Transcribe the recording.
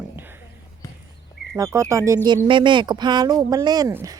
แล้วก็ตอนเย็นๆ แม่ๆ ก็พาลูกมาเล่น